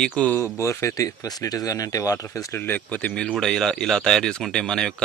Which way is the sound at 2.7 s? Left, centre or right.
Centre.